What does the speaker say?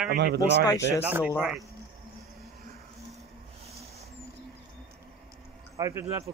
I'm over the More line a bit. spacious and all that. Over the level.